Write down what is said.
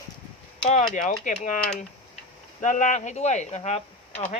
ก็เดี๋ยวเก็บงาน ด้านล่างให้ด้วยนะครับ เอาให้